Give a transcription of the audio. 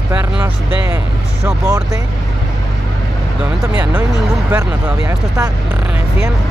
Pernos de soporte. De momento, mira, no hay ningún perno todavía. Esto está recién